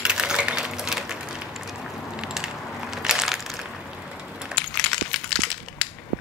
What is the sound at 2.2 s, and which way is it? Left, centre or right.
Crushing, centre.